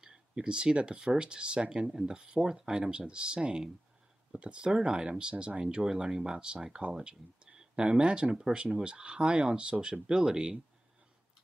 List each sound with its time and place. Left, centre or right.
0.0 s speech: centre